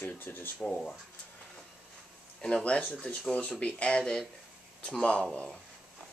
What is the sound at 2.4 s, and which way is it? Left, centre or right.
Speech, left.